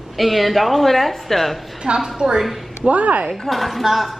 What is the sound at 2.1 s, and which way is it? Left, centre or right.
Speech, right.